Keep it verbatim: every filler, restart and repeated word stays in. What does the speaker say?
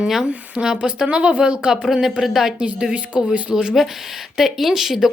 Постанова В Л К про непридатність до військової служби та інші.